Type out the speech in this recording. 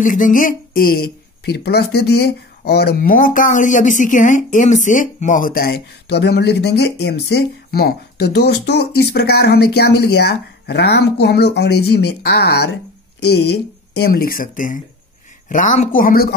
लिख देंगे ए, फिर प्लस दे दिए, और म का अंग्रेजी अभी सीखे हैं, एम से म होता है, तो अभी हम लिख देंगे एम से म। तो दोस्तों इस प्रकार हमें क्या मिल गया, राम को हम लोग अंग्रेजी में RAM लिख सकते हैं। राम को हम लोग।